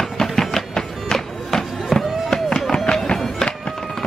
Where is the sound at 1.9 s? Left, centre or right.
Centre.